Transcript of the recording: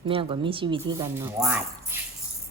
แมวก็มีชีวิตคือกันเนาะ ว้าย